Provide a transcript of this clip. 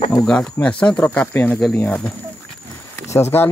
O galo tá começando a trocar pena, galinhada. Se as galinhas